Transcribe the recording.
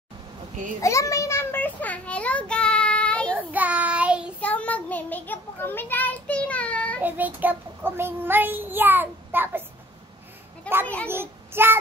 Okay. Alam, may numbers na. Hello, guys! Hello, guys! So, magme-makeup po kami dahil Tina. May makeup po kami Marian. Tapos si